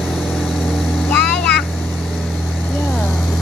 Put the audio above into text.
Yeah.